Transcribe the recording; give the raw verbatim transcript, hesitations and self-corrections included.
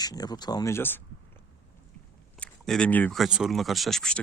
İşini yapıp tamamlayacağız. Dediğim gibi birkaç sorunla karşılaşmıştık.